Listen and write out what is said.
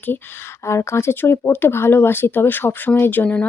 আর কাঁচের চুড়ি পরতে ভালোবাসি, তবে সব সময়ের জন্য নয়।